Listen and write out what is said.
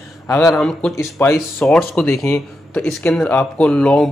अगर हम कुछ स्पाइस शॉट्स को देखें तो इसके अंदर आपको लौंग।